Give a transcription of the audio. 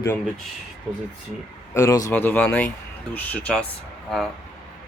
Lubią być w pozycji rozładowanej dłuższy czas, a